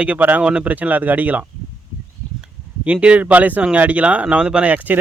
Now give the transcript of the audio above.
வைக்க போகிறாங்க, ஒன்றும் பிரச்சனை இல்லை, அதுக்கு அடிக்கலாம். இன்டீரியர் பாலிஷும் அங்கே அடிக்கலாம். நான் வந்து பார்த்தீங்கன்னா எக்ஸ்டீரியர்.